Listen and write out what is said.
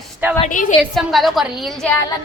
కష్టపడి చేస్తాం కదా, ఒక రీల్ చేయాలన్నా.